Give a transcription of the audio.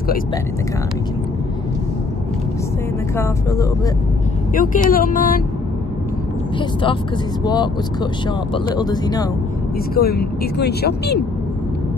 Got his bed in the car, he can stay in the car for a little bit. You okay, little man? Pissed off because his walk was cut short, but little does he know, he's going shopping.